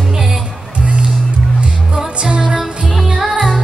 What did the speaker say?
꽃처럼 피어난.